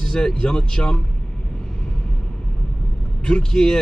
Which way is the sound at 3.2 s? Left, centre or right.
Centre.